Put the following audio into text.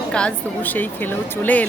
কাজ, তবু সেই খেলেও চলে এলো।